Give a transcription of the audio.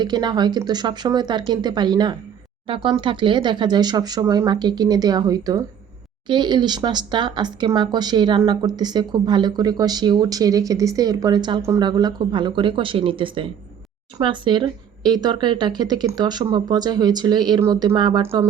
কেনা হয়, কিন্তু সব সময় তো আর কিনতে পারি না। কম থাকলে দেখা যায় সব সময় মাকে কিনে দেওয়া হইতো। কে ইলিশ মাছটা আজকে মা কষিয়ে রান্না করতেছে, খুব ভালো করে কষিয়ে উঠিয়ে রেখে দিছে। এরপরে চাল কুমড়াগুলো খুব ভালো করে কষিয়ে নিতেছে। ইলিশ মাছের এই তরকারিটা খেতে কিন্তু অসম্ভব মজা হয়েছিল। এর মধ্যে মা আবার টমেটো।